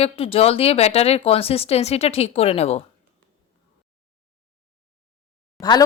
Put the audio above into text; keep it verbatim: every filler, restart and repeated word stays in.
একটু জল দিয়ে ব্যাটারের কনসিস্টেন্সিটা ঠিক করে নেব। ভালো।